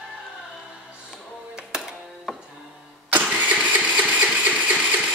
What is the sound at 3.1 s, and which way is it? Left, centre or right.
Engine starting, right.